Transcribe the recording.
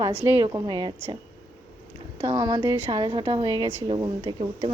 বাজলেই এরকম হয়ে যাচ্ছে। তো আমাদের 6:30 হয়ে গেছিলো ঘুম থেকে উঠতে।